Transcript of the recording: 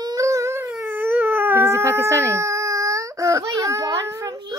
Because you're Pakistani. Were you born from here?